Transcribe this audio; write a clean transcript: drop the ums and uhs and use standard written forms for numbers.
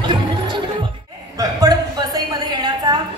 पण वसईमध्ये येण्याचा.